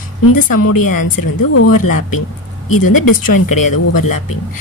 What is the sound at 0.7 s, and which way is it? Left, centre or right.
Speech, left.